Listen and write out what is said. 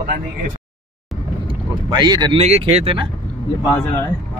भाई ये गन्ने के खेत है ना, ये बाजरा है।